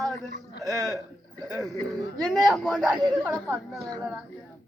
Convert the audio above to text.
என்ன என் பொண்டாட்டி கூட பண்ண வேலைடா.